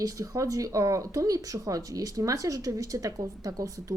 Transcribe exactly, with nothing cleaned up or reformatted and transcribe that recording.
Jeśli chodzi o, tu mi przychodzi, jeśli macie rzeczywiście taką, taką sytuację,